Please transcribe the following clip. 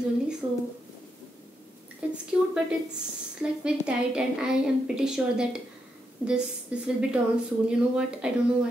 Only. So it's cute, but it's like very tight, and I am pretty sure that this will be torn soon. You know what, I don't know why.